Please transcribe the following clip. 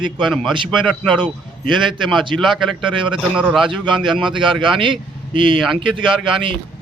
దిక్కు ఆయన మర్చిపోయినట్టున్నాడు. ఏదైతే మా జిల్లా కలెక్టర్ ఎవరైతే ఉన్నారో రాజీవ్ గాంధీ హనుమంత్ గారు కానీ, ఈ అంకిత్ గారు కానీ,